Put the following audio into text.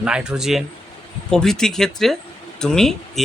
Nitrogen প্রভৃতি ক্ষেত্রে তুমি।